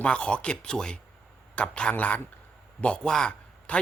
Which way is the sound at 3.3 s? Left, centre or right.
Left.